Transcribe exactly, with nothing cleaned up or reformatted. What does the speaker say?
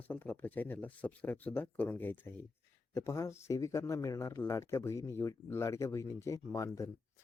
असाल तर आपल्या चॅनलला सबस्क्राईबसुद्धा करून घ्यायचं आहे. तर पहा, सेविकांना मिळणार लाडक्या बहीण यो लाडक्या बहिणींचे मानधन.